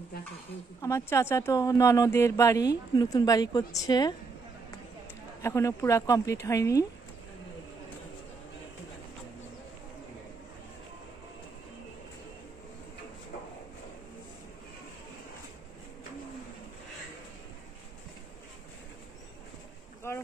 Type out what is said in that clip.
আমার চাচা তো ননদের বাড়ি নতুন বাড়ি করছে, এখনো পুরা কমপ্লিট হয়নি।